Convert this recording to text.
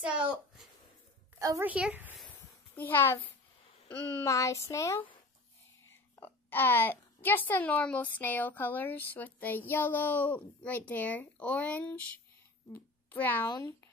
So over here we have my snail. Just the normal snail colors with the yellow right there, orange, brown.